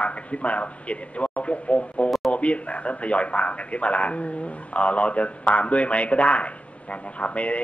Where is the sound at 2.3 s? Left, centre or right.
Left.